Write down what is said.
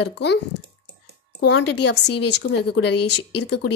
Quantity of சீவேஜ்க்கும் இருக்கக்கூடிய.